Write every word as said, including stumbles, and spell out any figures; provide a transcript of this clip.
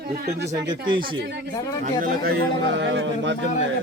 बिबट्यांची संख्या तीनशे. आणण्याला काही अं, माध्यम नाही.